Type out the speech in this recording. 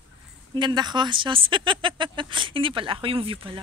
Ang ganda ko, Diyos. Hindi pala ako, yung view pala.